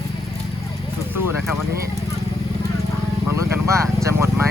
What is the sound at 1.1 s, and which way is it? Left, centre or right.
Vehicle, centre.